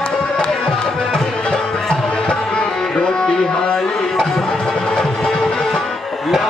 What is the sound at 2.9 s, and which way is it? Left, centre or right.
Music, centre.